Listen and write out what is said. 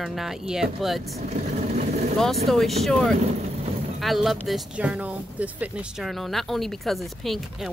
Or not yet, but long story short, I love this journal, this fitness journal, not only because it's pink and